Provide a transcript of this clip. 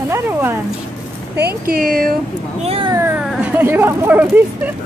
Another one. Thank you. Yeah. You want more of this?